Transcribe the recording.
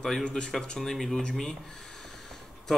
Już doświadczonymi ludźmi.